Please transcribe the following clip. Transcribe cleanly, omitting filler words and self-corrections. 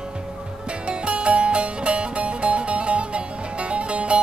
(no speech)